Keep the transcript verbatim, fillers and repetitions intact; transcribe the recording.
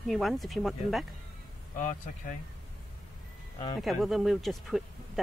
New ones if you want them back. Oh, it's okay. Um, Okay, well then we'll just put that.